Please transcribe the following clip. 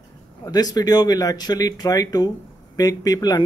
This video will actually try to make people